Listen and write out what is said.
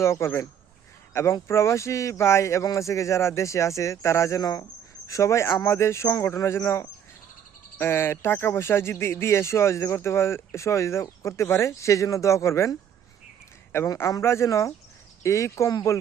দোয়া করবেন। এবং প্রবাসী ভাই এবং আছে যারা দেশে আছে তারা যেন সবাই আমাদের সংগঠনের জন্য টাকা পয়সা যদি দিয়ে সহযোগিতা করতে পারে সেই জন্য দোয়া করবেন। এবং আমরা যেন এই কম্বল।